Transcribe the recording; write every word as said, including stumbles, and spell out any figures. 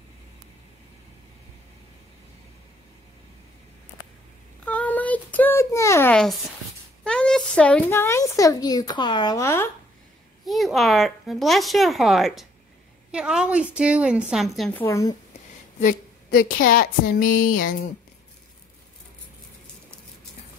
Oh my goodness. That is so nice of you, Carla. You are, bless your heart. You're always doing something for the, the cats and me, and